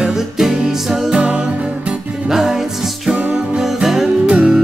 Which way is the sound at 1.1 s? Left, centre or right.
Right.